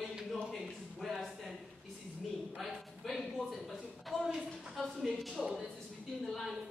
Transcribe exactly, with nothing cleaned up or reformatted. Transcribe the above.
You know, okay, this is where I stand, this is me, right? Very important, but you always have to make sure that it's within the line of.